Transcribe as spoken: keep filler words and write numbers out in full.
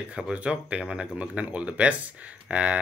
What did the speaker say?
Khabojok tegamana gemegnan all the best.